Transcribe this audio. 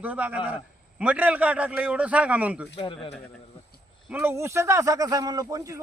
बागायतदार मटेरियल का टाकलं एवढं सांगा म्हणतोय. बर बर बर बर बर. म्हणलं ऊसच असा कसा, म्हणलं 25.